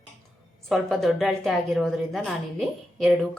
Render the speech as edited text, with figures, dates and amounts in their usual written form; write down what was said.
ಸ್ವಲ್ಪ ದೊಡ್ಡ ಅಳತೆ ಆಗಿರೋದ್ರಿಂದ ನಾನಿಲ್ಲಿ 2.